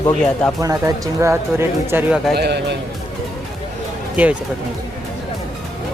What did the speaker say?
बघूया आता आपण आता चिंगळाचो रेट विचारूया काय ते विचारता तुम्ही.